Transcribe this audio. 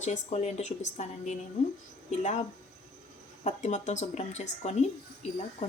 చేసుకోవాలి అంటే చూపిస్తానండి నేను. ఇలా పత్తి మొత్తం శుభ్రం చేసుకొని ఇలా.